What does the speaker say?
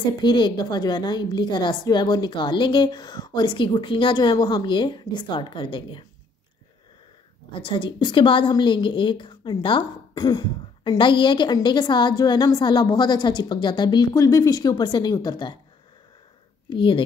से फिर एक दफ़ा जो है ना इमली का रस जो है वो निकाल लेंगे और इसकी गुठलियाँ जो हैं वो हम ये डिस्कार्ड कर देंगे। अच्छा जी, उसके बाद हम लेंगे एक अंडा। अंडा ये है कि अंडे के साथ जो है ना मसाला बहुत अच्छा चिपक जाता है, बिल्कुल भी फ़िश के ऊपर से नहीं उतरता है। ये।